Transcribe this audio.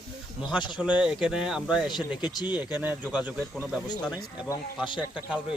আসলে এখানে আমরা এসে দেখেছি এখানে যোগাযোগের কোনো ব্যবস্থা নেই এবং পাশে একটা খাল।